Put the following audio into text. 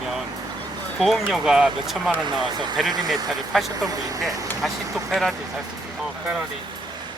보험료가 몇 천만 원 나와서 베를리네타를 파셨던 분인데 다시 또 페라리를 샀습니다. 페라리.